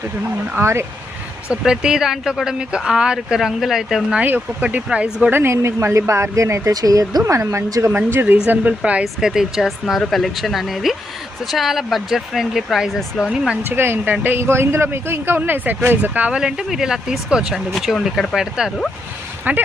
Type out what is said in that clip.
రెండు, మూడు, ఆరే. సో ప్రతి దాంట్లో కూడా మీకు ఆరు రంగులు అయితే ఉన్నాయి. ఒక్కొక్కటి ప్రైస్ కూడా నేను మీకు మళ్ళీ బార్గెన్ అయితే చేయొద్దు. మనం మంచిగా మంచి రీజనబుల్ ప్రైస్కి అయితే ఇచ్చేస్తున్నారు కలెక్షన్ అనేది. సో చాలా బడ్జెట్ ఫ్రెండ్లీ ప్రైజెస్లోని మంచిగా ఏంటంటే, ఇగో ఇందులో మీకు ఇంకా ఉన్నాయి సెట్ వైజ్. కావాలంటే మీరు ఇలా తీసుకోవచ్చు అండి. ఇవి చూడండి, ఇక్కడ పెడతారు. అంటే.